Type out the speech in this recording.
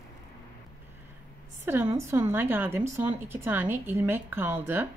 Sıranın sonuna geldim. Son 2 tane ilmek kaldı.